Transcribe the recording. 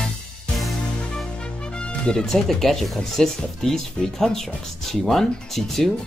The detector gadget consists of these three constructs, T1, T2,